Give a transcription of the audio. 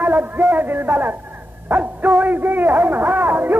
على دجاج البلد بده يجيه نهار.